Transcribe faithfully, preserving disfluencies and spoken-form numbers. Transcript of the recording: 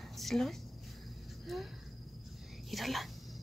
¿Sí lo ves? No. Mírala.